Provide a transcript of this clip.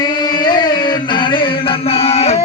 நானே நன்னா.